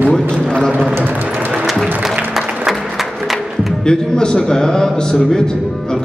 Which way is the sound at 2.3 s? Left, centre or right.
Centre.